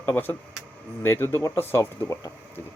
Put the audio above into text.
পাচ্ছেন নেটের দুপাট্টা, সফট দুপাট্টা।